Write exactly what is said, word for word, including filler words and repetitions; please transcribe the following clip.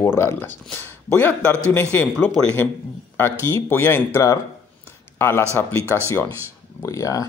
Borrarlas. Voy a darte un ejemplo. Por ejemplo, aquí voy a entrar a las aplicaciones. Voy a